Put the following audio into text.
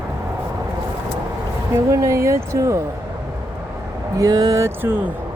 요거는 여주. 여주.